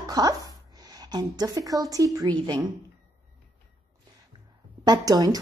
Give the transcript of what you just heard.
Cough and difficulty breathing. But don't